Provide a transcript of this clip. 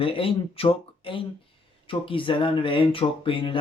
Ve en çok izlenen ve en çok beğenilen.